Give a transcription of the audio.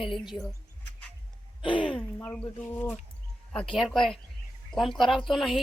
મેલી ગયો. મારું બેટું આ ઘેર કોઈ કોમ કરાવતો નહીં.